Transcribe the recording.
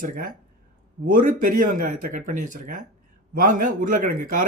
வச்சுருக்கேன். ஒரு பெரிய வெங்காயத்தை கட் பண்ணி வச்சுருக்கேன். வாங்க உருளைக்கிழங்கு கார.